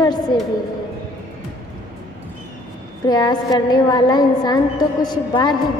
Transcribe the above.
से भी है। प्रयास करने वाला इंसान तो कुछ बार ही।